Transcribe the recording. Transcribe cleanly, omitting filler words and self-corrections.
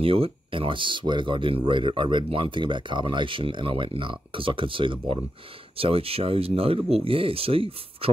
Knew it, and I swear to God, I didn't read it. I read one thing about carbonation, and I went, nah, because I could see the bottom. So it shows notable, yeah, see,